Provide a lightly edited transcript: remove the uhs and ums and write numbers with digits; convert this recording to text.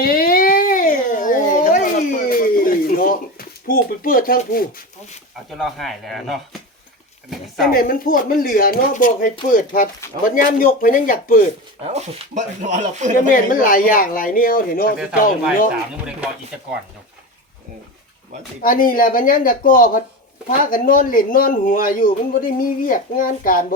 โอ้ยเนาะ ผู้ไปเปิดทางผู้ เอาจนเราหายแล้วเนาะ แต่แม่นมันโพดมันเหลือเนาะ บอกให้เปิดพัด บัดยามยกเพิ่นยังอยากเปิด เอ้า มันว่าเราเปิด แต่แม่นมันหลายอย่างหลายแนวแท้เนาะ ตั้งแต่เช้า เจ้านี่เนาะ บ่าย 3 ยังบ่ได้ก่ออีกจักก้อนอยู่ อันนี้แหละบัดยามอยากก่อพัดพากันนอนเล่นนอนหัวอยู่ มันบ่ได้มีเวียกงานการ